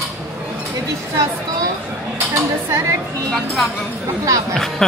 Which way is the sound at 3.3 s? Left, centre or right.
Centre.